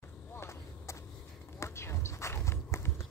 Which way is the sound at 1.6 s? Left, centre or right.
Left.